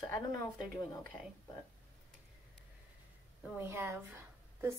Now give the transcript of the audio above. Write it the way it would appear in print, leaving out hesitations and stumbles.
I don't know if they're doing okay, but then we have this.